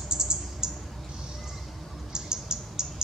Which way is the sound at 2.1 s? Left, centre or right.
Centre.